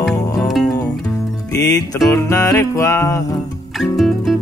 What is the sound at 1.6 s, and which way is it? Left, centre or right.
Music, left.